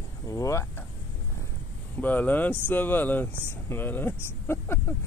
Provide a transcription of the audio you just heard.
Ué. Balança, balança, balança.